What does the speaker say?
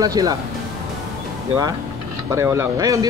Lang sila. Di ba? Pareho lang. Ngayon,